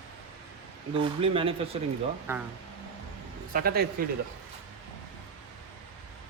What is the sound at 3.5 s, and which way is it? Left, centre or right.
Speech, right.